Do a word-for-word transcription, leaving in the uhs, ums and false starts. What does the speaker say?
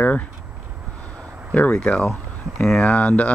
There we go. And uh,